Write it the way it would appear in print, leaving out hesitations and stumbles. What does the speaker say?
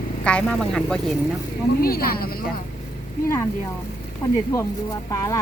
กายมาบางหันบ่เห็นเนาะ บ่มีร้านแล้วมันบ่ มีร้านเดียว คนเดียวทวงอยู่ว่าปลาร้าน